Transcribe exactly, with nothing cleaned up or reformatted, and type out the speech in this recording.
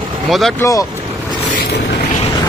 మొదట్లో.